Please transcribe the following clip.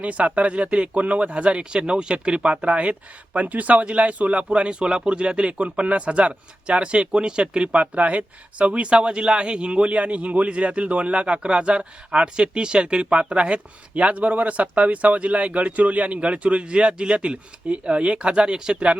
आणि सातारा जिल्ह्यातील 89,109 शेतकरी पात्र आहेत. 25वा जिल्हा आहे सोलापूर आणि सोलापूर जिल्ह्यातील 49,419 शेतकरी पात्र आहेत. 26वा जिल्हा आहे हिंगोली आणि हिंगोली जिल्ह्यातील 2,11,830 शेतकरी पात्र आहेत. याचबरोबर 27वा जिल्हा आहे गडचिरोली आणि गडचिरोली जिल्ह्यातील 1,193.